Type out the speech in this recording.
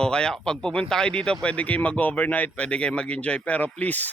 Kaya pag pumunta kayo dito, pwede kayo mag-overnight, pwede kayo mag-enjoy. Pero please,